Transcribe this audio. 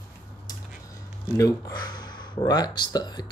No cracks that I